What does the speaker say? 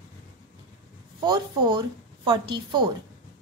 4 4 44.